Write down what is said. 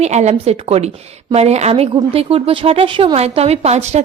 Alarm set করি, মানে আমি ঘুম থেকে উঠবো 6টার সময়, তো আমি 5টা।